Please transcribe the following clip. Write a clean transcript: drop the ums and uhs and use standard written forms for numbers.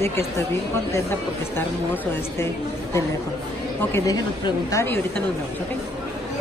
Que estoy bien contenta porque está hermoso este teléfono. Ok, déjenos preguntar y ahorita nos vemos, ¿ok?